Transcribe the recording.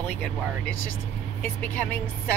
Really good word. It's becoming so